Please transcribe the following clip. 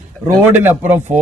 റോഡിനപ്പുറം.